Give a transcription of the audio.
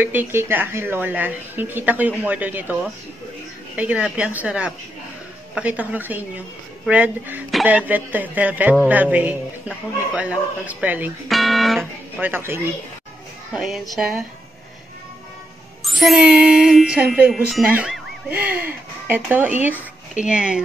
Birthday cake na aking lola. Yung tita ko yung umorder nito. Ay, grabe, ang sarap. Pakita ko lang sa inyo. Red velvet, velvet, velvet. Naku, hindi ko alam ang spelling. Pakita ko sa inyo. So, ayan siya. Tcharan! Siyempre, ubos na. Ito is, ayan.